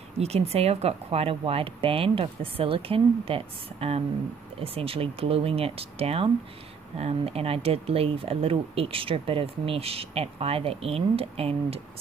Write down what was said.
You can see I've got quite a wide band of the silicone that's essentially gluing it down, and I did leave a little extra bit of mesh at either end and